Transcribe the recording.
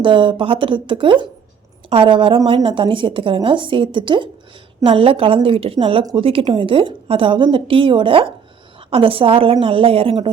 இந்த பாத்திரத்துக்கு அரை வர மாதிரி நான் தண்ணி சேர்த்துக்கிறேங்க. சேர்த்துட்டு நல்லா கலந்து விட்டுட்டு நல்லா கொதிக்கட்டும் இது. அதாவது அந்த டீயோட அந்த சாரெல்லாம் நல்லா இறங்கட்டும்.